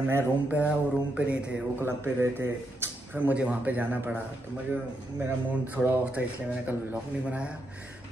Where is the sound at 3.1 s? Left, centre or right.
Right.